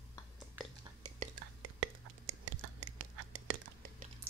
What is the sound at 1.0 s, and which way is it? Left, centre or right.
Whispering, right.